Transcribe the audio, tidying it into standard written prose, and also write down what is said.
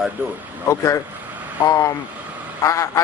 I do it. You know? Okay. I